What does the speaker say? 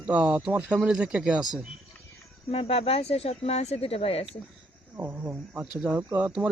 তোমার ফ্যামিলিতে কে কে আছে? আমার বাবা আছে, সৎমা আছে, দুটো ভাই আছে। ও আচ্ছা, যাই হোক, তোমার।